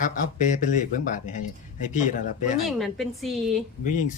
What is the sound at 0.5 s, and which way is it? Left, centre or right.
Speech, left.